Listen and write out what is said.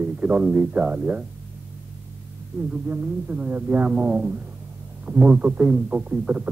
Che non in Italia? Indubbiamente noi abbiamo molto tempo qui per